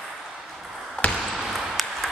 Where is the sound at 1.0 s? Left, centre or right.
Left.